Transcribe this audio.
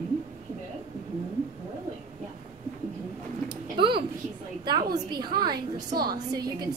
He did? Mm-hmm. Really? Yeah. Mm-hmm. Boom! He's like, that was behind the saw, so you can